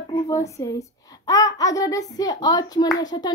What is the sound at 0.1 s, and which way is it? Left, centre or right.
A child's voice, centre.